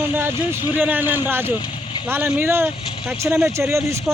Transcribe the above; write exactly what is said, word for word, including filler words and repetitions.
రాజు, సూర్యనారాయణ రాజు వాళ్ళ మీద తక్షణమే చర్య తీసుకో.